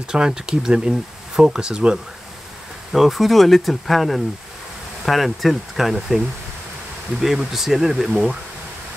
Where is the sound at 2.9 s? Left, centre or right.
Centre.